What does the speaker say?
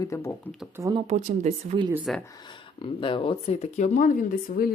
Вийде боком. Тобто воно потім десь вилізе. Оцей такий обман, він десь вилізе.